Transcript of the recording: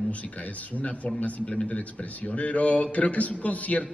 Música, es una forma simplemente de expresión. Pero creo que es un concierto.